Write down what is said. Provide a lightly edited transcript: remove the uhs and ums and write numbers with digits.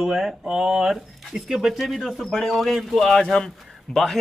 हुआ है और इसके बच्चे भी दोस्तों बड़े हो गए, इनको आज हम बाहर।